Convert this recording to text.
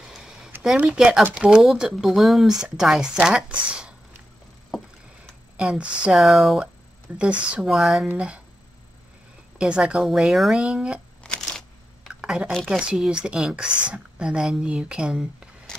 Then we get a Bold Blooms die set. And so this one is like a layering. I guess you use the inks and then you can